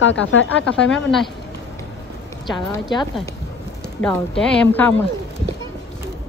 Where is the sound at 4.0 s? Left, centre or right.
Centre.